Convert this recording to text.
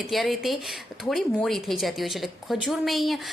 ત્યારે તે થોડી મોરી થઈ જતી હોય છે. એટલે ખજૂર મેં અહીંયા